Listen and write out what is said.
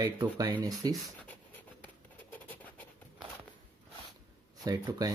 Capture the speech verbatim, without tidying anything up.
Cytokinesis. Cytokinesis.